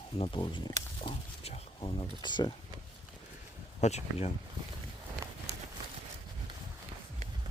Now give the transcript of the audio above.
Na później. O, ciach, o, nawet trzy. Chodź, idziemy.